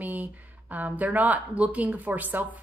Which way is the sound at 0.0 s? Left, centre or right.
Right.